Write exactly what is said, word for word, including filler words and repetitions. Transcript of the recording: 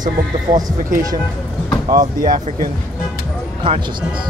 Book, The Falsification of the African Consciousness.